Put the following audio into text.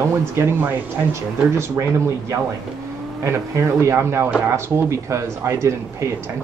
No one's getting my attention. They're just randomly yelling. And apparently I'm now an asshole because I didn't pay attention.